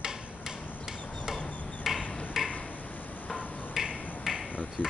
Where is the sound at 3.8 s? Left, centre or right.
Centre.